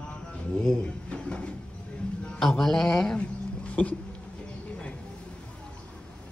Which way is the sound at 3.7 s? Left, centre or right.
Left.